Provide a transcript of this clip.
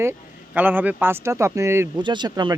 Colour হবে 5টা। তো আপনি বোঝার সাথে আমরা।